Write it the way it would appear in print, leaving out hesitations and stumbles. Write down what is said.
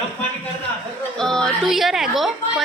2 year ago.